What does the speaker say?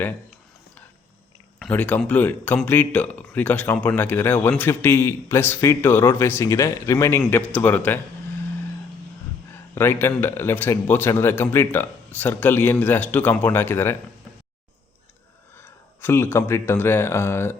ನೋಡಿ, complete precast compound ಹಾಕಿದ್ದಾರೆ. 150+ feet road facing ಇದೆ. ರಿಮೈನಿಂಗ್ ಡೆಪ್ತ್ ಬರುತ್ತೆ. Right and left side, both side, ಅಂದರೆ ಕಂಪ್ಲೀಟ್ ಸರ್ಕಲ್ ಏನಿದೆ ಅಷ್ಟು ಕಾಂಪೌಂಡ್ ಹಾಕಿದ್ದಾರೆ. ಫುಲ್ ಕಂಪ್ಲೀಟ್ ಅಂದರೆ.